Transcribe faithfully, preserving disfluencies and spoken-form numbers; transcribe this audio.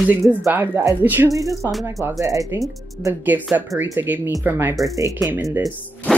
Using this bag that I literally just found in my closet. I think the gifts that Parita gave me for my birthday came in this.